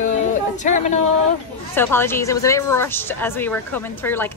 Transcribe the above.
The terminal. So apologies, it was a bit rushed as we were coming through. Like